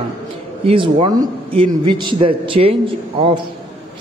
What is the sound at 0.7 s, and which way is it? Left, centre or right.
A man's voice, centre.